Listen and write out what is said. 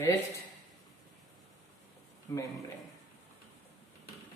Rest membrane.